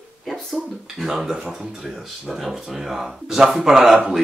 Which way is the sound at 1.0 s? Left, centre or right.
Centre.